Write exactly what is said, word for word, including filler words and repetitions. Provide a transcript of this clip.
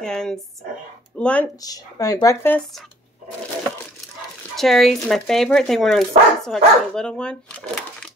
Lunch, my breakfast. Cherries, my favorite. They weren't on sale, so I got a little one.